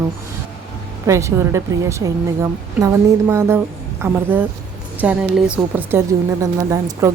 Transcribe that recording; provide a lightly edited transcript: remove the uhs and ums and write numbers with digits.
പ്രേക്ഷകരുടെ പ്രിയ ഷെയ്ൻ നിഗം. നവനീത് മാധവ് അമൃത ചാനലിലെ super star junior എന്ന ഡാൻസ്.